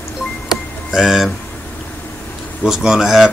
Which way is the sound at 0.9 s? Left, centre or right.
Centre.